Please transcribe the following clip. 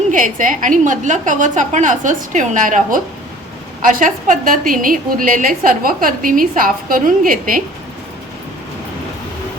घ्यायचं आहे आणि मधलं कवच आपण असंच ठेवणार आहोत. अशाच पद्धतीने उरलेले सर्व कर्दी मी साफ करून घेते.